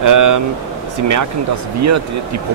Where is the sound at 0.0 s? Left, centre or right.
Right.